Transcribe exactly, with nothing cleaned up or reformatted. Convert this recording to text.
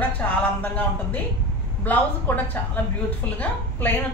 చాలా అందంగా ఉంటుంది. బ్లౌజ్ కూడా చాలా బ్యూటిఫుల్గా ప్లెయిన్.